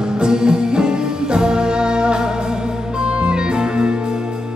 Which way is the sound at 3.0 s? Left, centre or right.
Right.